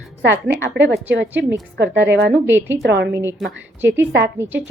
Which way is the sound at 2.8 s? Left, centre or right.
Right.